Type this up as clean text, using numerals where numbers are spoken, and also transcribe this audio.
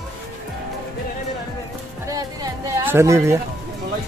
चलिए भैया।